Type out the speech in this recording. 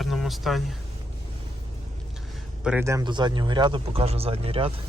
Гарному стані. Перейдемо до заднього ряду, покажу задній ряд.